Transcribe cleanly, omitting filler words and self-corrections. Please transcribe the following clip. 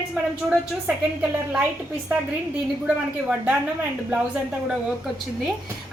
మనం చూడొచ్చు, second colour light pista green. దీనికి కూడా మనకి వడ్డాన్నం అండ్ బ్లౌజ్ అంతా కూడా వర్క్ వచ్చింది.